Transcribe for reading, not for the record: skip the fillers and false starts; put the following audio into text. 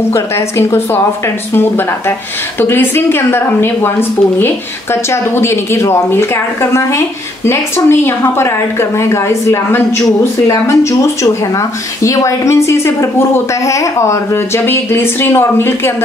करता है, स्किन को soft and smooth बनाता है। तो ग्लिसरीन के अंदर हमने 1 स्पून ये कच्चा दूध यानी कि raw milk add करना है। नेक्स्ट हमने यहाँ पर ऐड करना है guys lemon juice. Lemon juice जो है ना ये विटामिन सी से भरपूर होता है और जब ये ग्लिसरीन और मिल्क के अंदर